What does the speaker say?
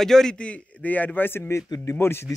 Majority, they advised me to demolish this.